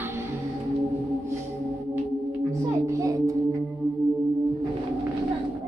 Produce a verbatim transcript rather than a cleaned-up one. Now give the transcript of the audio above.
So pit.